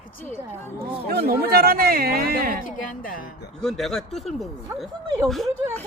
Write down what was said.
그치? 표현 너무 잘하네. 기가 막히게 한다. 이건 내가 뜻을 모르는데. 상품을 여기를 줘야.